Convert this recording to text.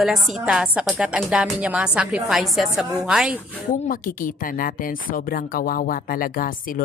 Lola Sita sapagkat ang dami niya mga sacrifices sa buhay. Kung makikita natin, sobrang kawawa talaga si